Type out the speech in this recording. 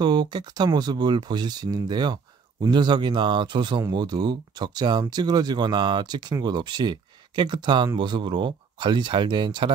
또 깨끗한 모습을 보실 수 있는데요. 운전석이나 조수석 모두 적재함 찌그러지거나 찍힌 곳 없이 깨끗한 모습으로 관리 잘 된 차량.